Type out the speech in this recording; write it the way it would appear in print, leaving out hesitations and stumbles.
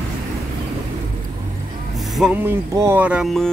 Vamos embora, mano.